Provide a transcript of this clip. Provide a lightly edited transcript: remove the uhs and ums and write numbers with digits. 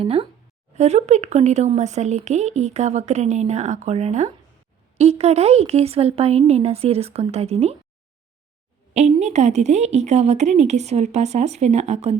ರುಬ್ಬಿಟ್ಕೊಂಡಿರೋ ಮಸಾಲೆಗೆ ಈಗ ಒಗ್ಗರಣೆನ ಹಾಕೊಳ್ಳೋಣ. ಈ ಕಡಾಯಿಗೆ ಸ್ವಲ್ಪ ಎಣ್ಣೆನ ಸೇರಿಸ್ಕೊತಾ ಇದ್ದೀನಿ. ಎಣ್ಣೆ ಕಾದಿದೆ. ಈಗ ಒಗ್ಗರಣೆಗೆ ಸ್ವಲ್ಪ ಸಾಸಿವೆನ ಹಾಕೊತಾ.